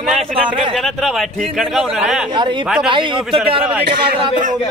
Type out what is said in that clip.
Accident कर दिया ना तेरा भाई, ठीक करने का होना है। अरे इब तो भाई, इब तो 11 बजे के बाद रात।